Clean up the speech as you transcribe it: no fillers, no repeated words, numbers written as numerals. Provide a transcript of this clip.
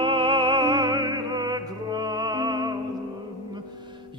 Grasen.